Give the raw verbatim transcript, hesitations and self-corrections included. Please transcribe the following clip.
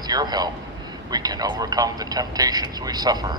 Your help, we can overcome the temptations we suffer.